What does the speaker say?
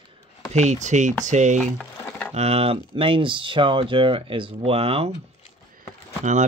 PTT mains charger as well. And I